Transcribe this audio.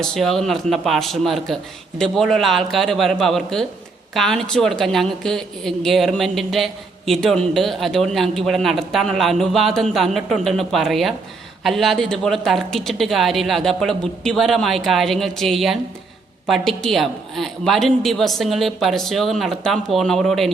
പരസ്യയോഗം നടത്തുന്ന പാസ്റ്റർമാർക്ക് ഇതുപോലുള്ള ആൾക്കാർ വരുമ്പോൾ അവർക്ക് കാണിച്ചു കൊടുക്കാം, ഞങ്ങൾക്ക് ഗവൺമെൻറ്റിൻ്റെ ഇതുണ്ട്, അതുകൊണ്ട് ഞങ്ങൾക്ക് ഇവിടെ നടത്താനുള്ള അനുവാദം തന്നിട്ടുണ്ടെന്ന് പറയാം. അല്ലാതെ ഇതുപോലെ തർക്കിച്ചിട്ട് കാര്യമില്ല. അതേപോലെ ബുദ്ധിപരമായ കാര്യങ്ങൾ ചെയ്യാൻ പഠിക്കുക. വരും ദിവസങ്ങളിൽ പരസ്യയോഗം നടത്താൻ പോകുന്നവരോട്.